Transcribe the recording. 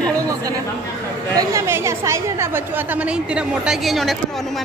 ᱦᱩᱲᱩᱝᱚᱜ ᱠᱟᱱᱟ᱾ ᱵᱟᱹᱧ ᱧᱟᱢᱮᱫ, ᱤᱧᱟᱹᱜ ᱥᱟᱭᱤᱡ ᱨᱮᱱᱟᱜ ᱵᱟᱹᱪᱩᱜᱼᱟ, ᱛᱟᱨ ᱢᱟᱱᱮ ᱤᱧ ᱛᱤᱱᱟᱹᱜ ᱢᱚᱴᱟ ᱜᱤᱭᱟᱹᱧ ᱚᱸᱰᱮ ᱠᱷᱚᱱ ᱚᱱᱩᱢᱟᱱ᱾